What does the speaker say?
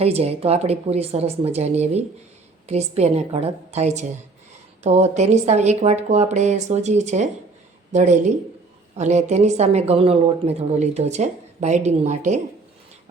થઈ જાય તો આપણી પૂરી સરસ મજાની એવી ક્રિસ્પી અને કડક થાય છે. તો તેની સામે એક વાટકો આપણે સોજી છે દળેલી અને તેની સામે ઘઉંનો લોટ મેં થોડો લીધો છે બાઇન્ડિંગ માટે.